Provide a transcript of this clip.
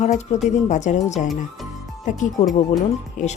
মহারাজ প্রতিদিন বাজারেও যায় না। তা কি করব বলুন?